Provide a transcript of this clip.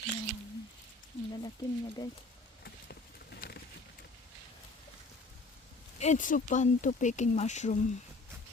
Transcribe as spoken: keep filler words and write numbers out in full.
Ayan. Ang lalaki niya, guys. It's so fun to picking mushroom.